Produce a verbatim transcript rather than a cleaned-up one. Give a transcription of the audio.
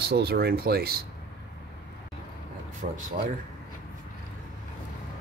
Those are in place. And the front slider.